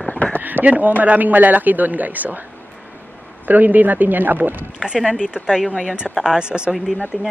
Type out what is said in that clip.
Yun oh, maraming malalaki doon, guys. Oh. Pero hindi natin yan abot. Kasi nandito tayo ngayon sa taas. So hindi natin yan.